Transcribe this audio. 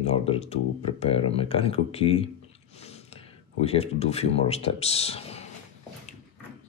In order to prepare a mechanical key, we have to do a few more steps.